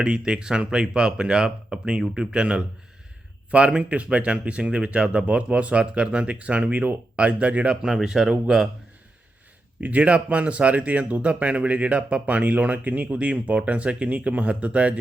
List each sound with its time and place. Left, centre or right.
0.0 s speech: right
7.7 s speech: centre
9.8 s speech: right